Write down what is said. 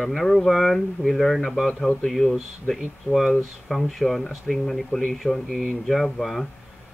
Number one, we learn about how to use the equals function, a string manipulation in Java.